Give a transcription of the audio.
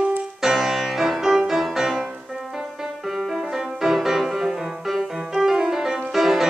(no speech)